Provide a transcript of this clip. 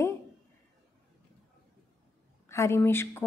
हरी मिर्च को।